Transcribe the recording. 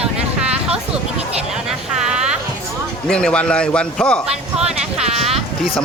นะคะ เข้าสู่ปีที่ 7 แล้วนะคะ เนื่องในวันอะไรวันพ่อ วันพ่อนะคะ ที่สำ